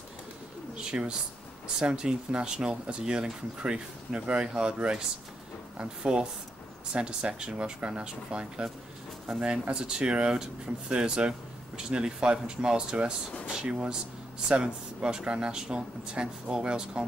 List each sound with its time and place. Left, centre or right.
0.9 s speech: right
1.8 s speech: centre